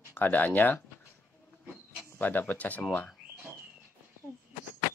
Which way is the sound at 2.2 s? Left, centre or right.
Left.